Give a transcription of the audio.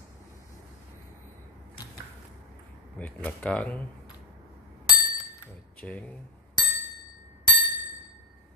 Baik belakang. Loceng.